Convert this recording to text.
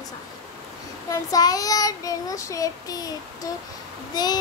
ನನ್ನ side safety ಇತ್ತು.